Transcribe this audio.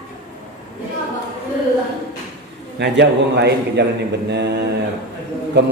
Ngajak wong lain ke jalan yang benar.